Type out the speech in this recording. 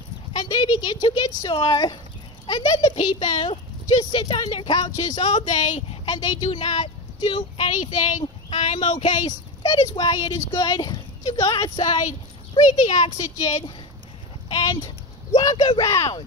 And they begin to get sore. And then the people just sit on their couches all day and they do not do anything. I'm okay. That is why it is good to go outside, breathe the oxygen, and walk around.